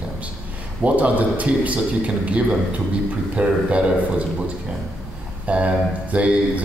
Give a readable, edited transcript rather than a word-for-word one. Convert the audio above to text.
Camps. What are the tips that you can give them to be prepared better for the boot camp? And they